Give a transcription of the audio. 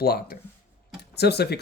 плати. Це все.